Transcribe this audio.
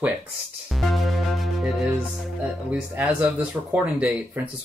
Twixt. It is, at least as of this recording date, Frances